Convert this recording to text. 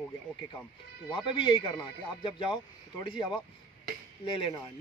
हो गया, ओके काम। तो वहाँ पे भी यही करना है कि आप जब जाओ तो थोड़ी सी हवा ले लेना है।